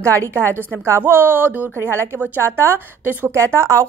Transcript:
गाड़ी कहाँ है, तो उसने कहा वो दूर खड़ी। हालांकि वो चाहता तो इसको कहता आओ।